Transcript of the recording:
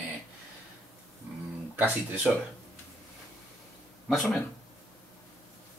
Casi 3 horas. Más o menos.